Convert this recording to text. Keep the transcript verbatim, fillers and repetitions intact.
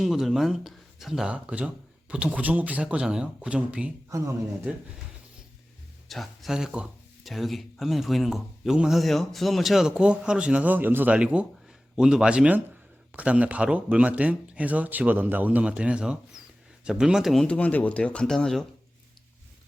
친구들만 산다. 그죠? 보통 고정구피 살 거잖아요. 고정구피 한왕인 애들. 자, 사실 거. 자, 여기 화면에 보이는 거 요것만 사세요. 수돗물 채워놓고 하루 지나서 염소 날리고 온도 맞으면 그 다음날 바로 물맞댐 해서 집어넣는다. 온도 맞댐 해서. 자, 물맞댐 온도 맞댐 어때요? 간단하죠?